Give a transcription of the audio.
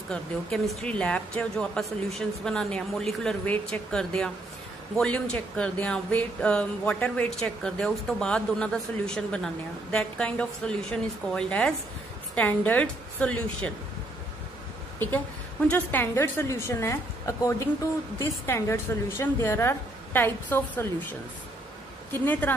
کردے ہو۔ کیمسٹری لیب چ جو آپاں سولیوشنز بناؤندے آ، molecular weight check کردے آ، والیوم چیک کردے آ، water weight check کردے آ، اس توں بعد دوناں دا سولوشن بناؤندے آ۔ That kind of solution is called as standard solution. ٹھیک ہے؟ ہن جو سٹینڈرڈ سولوشن ہے، according to this standard solution there are types of solutions. کنے طرح؟